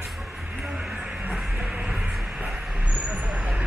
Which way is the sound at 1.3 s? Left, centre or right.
Centre.